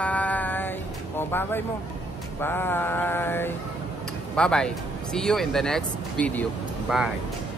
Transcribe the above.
Oh, bye-bye mo. Bye. Bye-bye. See you in the next video. Bye.